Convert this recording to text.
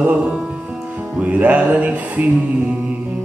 Love without any fear.